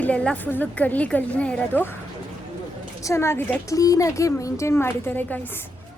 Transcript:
ಇಲ್ಲೆಲ್ಲ ಫುಲ್ಲು ಗಲ್ಲಿ ಗಲ್ಲಿನೇ ಇರೋದು. ಚೆನ್ನಾಗಿದೆ, ಕ್ಲೀನಾಗಿ ಮೇಂಟೈನ್ ಮಾಡಿದ್ದಾರೆ ಗೈಸ್.